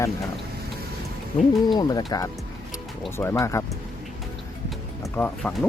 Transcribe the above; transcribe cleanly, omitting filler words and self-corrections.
นะครับ นู่นบรรยากาศ โอ้สวยมากครับ แล้วก็ฝั่ง